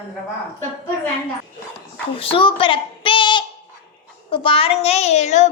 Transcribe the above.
Pepper வேண்டாம். Super அப்பே. இப்போ பாருங்க, எவ்வளோ.